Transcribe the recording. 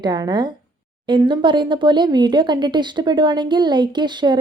ആണ്. എന്നും പറയുന്ന പോലെ വീഡിയോ കണ്ടിട്ട് ഇഷ്ടപ്പെടുവാണെങ്കിൽ ലൈക്ക്, ഷെയർ.